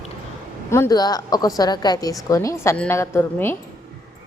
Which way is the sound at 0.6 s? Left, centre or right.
Centre.